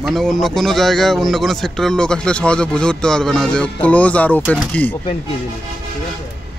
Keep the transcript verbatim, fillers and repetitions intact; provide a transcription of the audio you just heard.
মানে অন্য কোনো জায়গায় অন্য কোনো সেক্টরের লোক আসলে সহজে বুঝে উঠতে পারবে না যে ক্লোজ আর ওপেন কি। ওপেন কি জিনিস, ঠিক আছে।